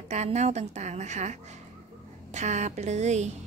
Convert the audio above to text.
การเน่าต่างๆนะคะ ทาไปเลย